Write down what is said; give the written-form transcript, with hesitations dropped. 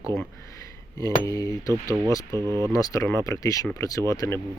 І, тобто у вас одна сторона практично працювати не буде.